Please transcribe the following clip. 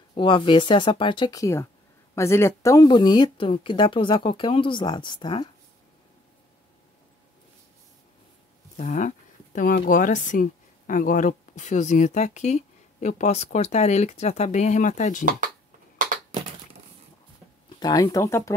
O avesso é essa parte aqui, ó. Mas ele é tão bonito que dá pra usar qualquer um dos lados, tá? Tá? Então, agora sim, agora o fiozinho tá aqui, eu posso cortar ele que já tá bem arrematadinho. Tá? Então, tá pronto.